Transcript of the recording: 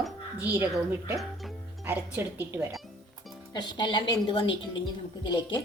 ജീരകവും ഇട്ട് അരച്ചെടുത്തിട്ട് വരാം. കഷ്ണമെല്ലാം വെന്ത് വന്നിട്ടുണ്ടെങ്കിൽ നമുക്കിതിലേക്ക്